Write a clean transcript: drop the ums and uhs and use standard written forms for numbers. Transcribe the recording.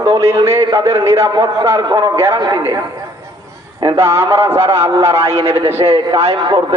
দলিল নেই, তাদের নিরাপত্তার কোনো গ্যারান্টি নেই। কিন্তু আমরা যারা আল্লাহর আইন দেশে কায়েম করতে